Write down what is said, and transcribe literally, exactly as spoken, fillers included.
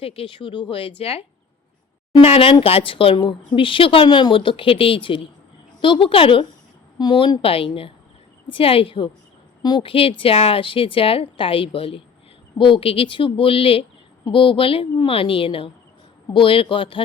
থেকে শুরু হয়ে যায় নানান কাজকর্ম। বিশ্বকর্মার মতো খেটেই চলি, তবু কারোর মন পাই না। যাই হোক, মুখে যা আসে যার তাই বলে। বউকে কিছু বললে বউ বলে মানিয়ে নাও। বউয়ের কথা।